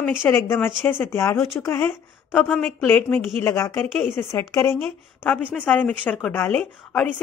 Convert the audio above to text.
Mixture एकदम अच्छे से तैयार हो चुका है। तो अब हम एक प्लेट में घी लगा करके इसे सेट करेंगे। तो आप इसमें सारे मिक्सचर को डालें और इसे।